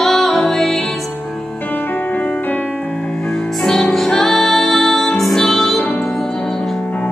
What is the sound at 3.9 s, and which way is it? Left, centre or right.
Music, centre.